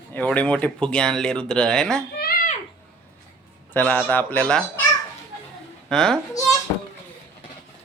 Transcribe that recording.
एवढे मोठे फुगे आणले रुद्र, आहे ना? चला आता आपल्याला, हां.